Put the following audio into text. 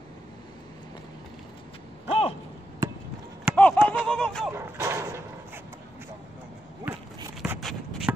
Oh! Oh, oh, no, no, no, no!